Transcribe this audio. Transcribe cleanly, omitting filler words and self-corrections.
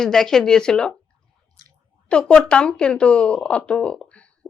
দেখিয়ে দিয়েছিল, তো করতাম, কিন্তু অত।